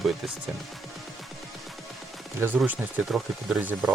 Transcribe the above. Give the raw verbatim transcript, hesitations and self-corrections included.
Робити з цим. Для зручності трохи підрозібрав.